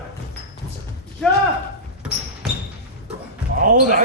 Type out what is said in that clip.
샷! 아우.